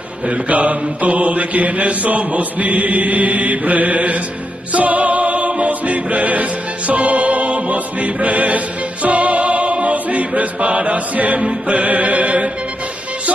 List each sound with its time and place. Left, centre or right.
0.5 s mantra: right
4.7 s music: right